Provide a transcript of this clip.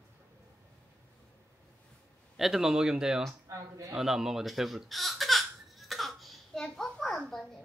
애들만 먹이면 돼요. 아, 그래? 어, 나 안 먹어도 돼. 배부르다. 얘 뽀뽀 한 번 해.